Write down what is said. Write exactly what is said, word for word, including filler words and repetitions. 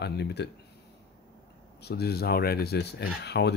Unlimited. So this is how rare this is and how